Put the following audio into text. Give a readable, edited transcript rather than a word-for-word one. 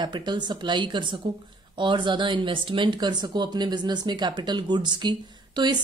Capital supply कर सको और ज्यादा इन्वेस्टमेंट कर सको अपने बिजनेस में कैपिटल गुड्स की। तो इस